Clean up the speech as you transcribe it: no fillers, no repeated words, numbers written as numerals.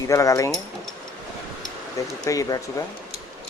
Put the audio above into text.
सीधा लगा लेंगे। देख सकते हो ये बैठ चुका है।